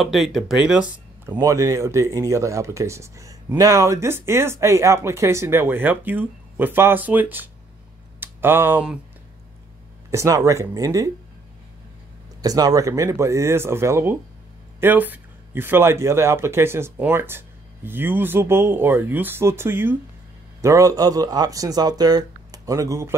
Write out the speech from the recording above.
Update the betas more than they update any other applications. Now, this is a application that will help you with FileSwitch. It's not recommended. It's not recommended, but it is available. If you feel like the other applications aren't usable or useful to you, there are other options out there on the Google Play.